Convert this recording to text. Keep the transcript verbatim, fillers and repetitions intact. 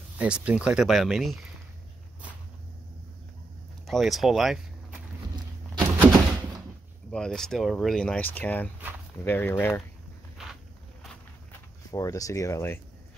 It's been collected by a Mini, probably its whole life, but it's still a really nice can, very rare for the city of L A.